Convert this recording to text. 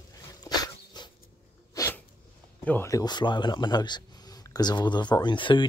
Oh, a little fly went up my nose because of all the rotten food.